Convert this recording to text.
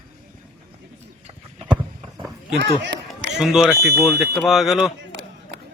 কিন্তু সুন্দর একটি গোল দেখতে পাওয়া গেল।